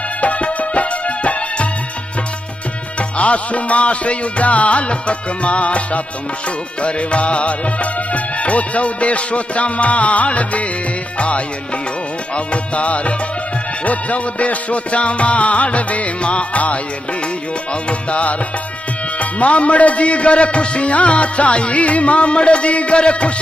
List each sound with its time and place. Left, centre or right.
0.2 s music: left
3.0 s a man's voice: left
11.1 s music: left
12.4 s a man's voice: left
17.8 s music: left
19.1 s a man's voice: left